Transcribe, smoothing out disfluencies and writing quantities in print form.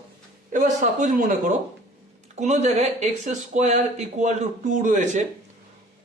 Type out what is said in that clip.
এবার সাপোজ মনে করো কোনো জায়গায় x square equal to 2 রয়েছে।